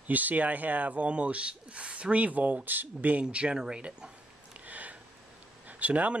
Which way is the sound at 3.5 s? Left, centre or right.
Centre.